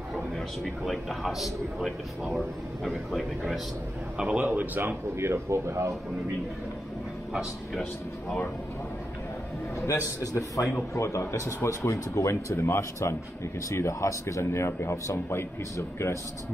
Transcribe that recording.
From there, so we collect the husk, we collect the flour, and we collect the grist. I have a little example here of what we have when we mean husk, grist and flour. This is the final product. This is what's going to go into the mash tun. You can see the husk is in there. We have some white pieces of grist.